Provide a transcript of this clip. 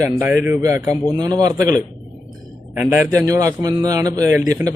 2000 രൂപ ആക്കാൻ പോകുന്നതാണ് വാർത്തകൾ. 2500 ആക്കുമെന്നാണ് LDFന്റെ.